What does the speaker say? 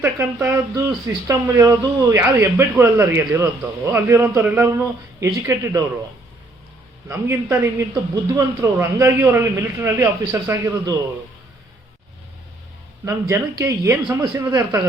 ತಕ್ಕಂಥದ್ದು system ಇರೋದು ಯಾರು ಹೆಬ್ಬೆಟ್ಗಳಲ್ಲ ರೀ ಅಲ್ಲಿರೋದು. ಅಲ್ಲಿರೋಂಥವ್ರೆಲ್ಲರೂ ಎಜುಕೇಟೆಡ್ ಅವರು, ನಮಗಿಂತ ನಿಮಗಿಂತ ಬುದ್ಧಿವಂತರವರು. ಹಂಗಾಗಿ ಅವರಲ್ಲಿ ಮಿಲಿಟ್ರಿನಲ್ಲಿ ಆಫೀಸರ್ಸ್ ಆಗಿರೋದು. ನಮ್ಮ ಜನಕ್ಕೆ ಏನು ಸಮಸ್ಯೆ ಅನ್ನೋದೇ ಅರ್ಥ ಆಗೋದಿಲ್ಲ.